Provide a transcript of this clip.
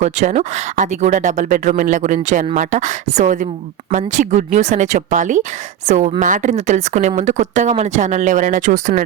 వచ్చాను. అది కూడా డబుల్ బెడ్రూమ్ ఇండ్ల గురించి అనమాట. సో ఇది మంచి గుడ్ న్యూస్ అనే చెప్పాలి. సో మ్యాటర్ ఇంత తెలుసుకునే ముందు కొత్తగా మన ఛానల్ని ఎవరైనా చూస్తున్నట్లయితే